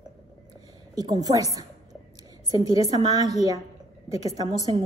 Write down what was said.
Y con fuerza. Sentir esa magia de que estamos en